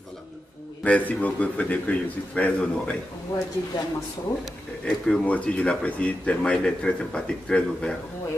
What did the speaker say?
Voilà. Merci beaucoup, Frédéric, je suis très honoré. هو جدا مسرور. Et que moi aussi je l'apprécie tellement il est très sympathique, très ouvert. هو.